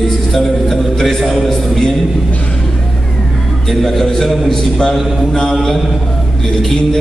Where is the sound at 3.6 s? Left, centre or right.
Centre.